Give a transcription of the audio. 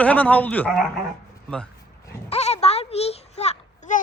Hemen havlıyor. Bak. Barbie ve.